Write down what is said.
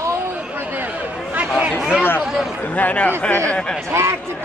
Old for this. I can't handle this. I know. This is tactical.